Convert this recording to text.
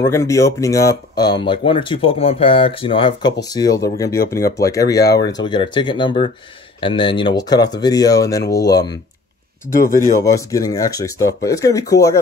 We're going to be opening up like one or two Pokemon packs. You know, I have a couple sealed that we're going to be opening up like every hour until we get our ticket number. And then, you know, we'll cut off the video and then we'll do a video of us getting actually stuff. But it's going to be cool. I got